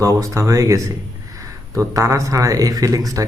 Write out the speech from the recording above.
অবস্থা হয়ে গেছে। তো তারা ছাড়া এই ফিলিংসটা।